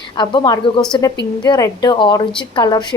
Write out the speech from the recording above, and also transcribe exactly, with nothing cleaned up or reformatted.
അപ്പോൾ Marco കോസ്റ്ററിന്റെ pink, red, orange colour.